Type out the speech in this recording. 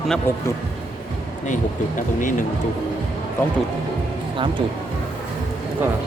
นับ6จุด นี่6จุดนะตรงนี้1จุด2จุด3จุด แล้วก็